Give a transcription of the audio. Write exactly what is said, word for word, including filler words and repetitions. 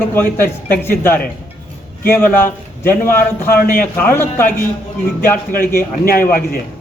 ತರಿಸಿ ತೆಗೆಸಿದ್ದಾರೆ. ಕೇವಲ ಜನಿವಾರ ಧಾರಣೆಯ ಕಾರಣಕ್ಕಾಗಿ ಈ ವಿದ್ಯಾರ್ಥಿಗಳಿಗೆ ಅನ್ಯಾಯವಾಗಿದೆ.